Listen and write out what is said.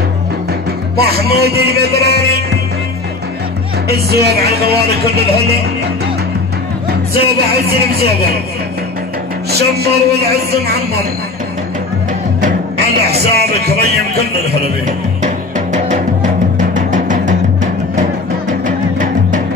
محمود البدراني الزوب على الغوالي كل الهلا، زوبة عز المزوبة، شمر والعز معمر، على حساب كريم كل الهلا بيه.